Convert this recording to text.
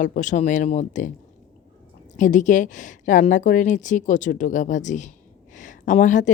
অল্প সময়ের মধ্যে। এদিকে রান্না করে নিচ্ছি কচুর ডোগা ভাজি। আমার হাতে।